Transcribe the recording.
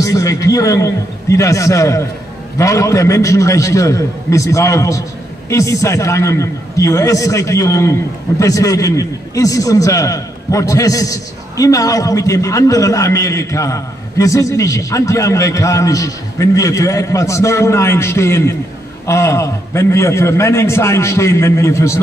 Regierung, die das Wort der Menschenrechte missbraucht, ist seit langem die US-Regierung. Und deswegen ist unser Protest immer auch mit dem anderen Amerika. Wir sind nicht antiamerikanisch, wenn wir für Edward Snowden einstehen, wenn wir für Mannings einstehen, wenn wir für Snowden.